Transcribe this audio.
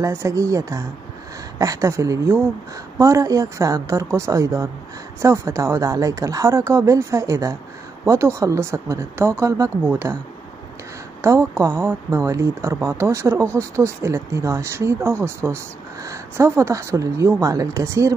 سجيتها. احتفل اليوم، ما رأيك في أن ترقص أيضا؟ سوف تعود عليك الحركة بالفائدة وتخلصك من الطاقة المكبوتة. توقعات مواليد 14 أغسطس إلى 22 أغسطس. سوف تحصل اليوم على الكثير.